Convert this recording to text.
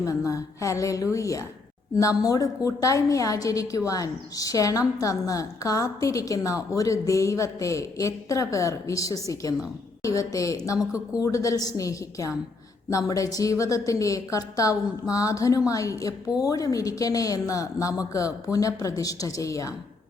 എന്ന്. ഹല്ലേലൂയ. നമ്മോട് കൂട്ടായ്മ ആചരിക്കുവാൻ ക്ഷണം തന്ന് കാത്തിരിക്കുന്ന ഒരു ദൈവത്തെ എത്ര പേർ വിശ്വസിക്കുന്നു? ദൈവത്തെ നമുക്ക് കൂടുതൽ സ്നേഹിക്കാം. നമ്മുടെ ജീവിതത്തിന്റെ കർത്താവും നാഥനുമായി എപ്പോഴും ഇരിക്കണേ എന്ന് നമുക്ക് പുനഃപ്രതിഷ്ഠ ചെയ്യാം.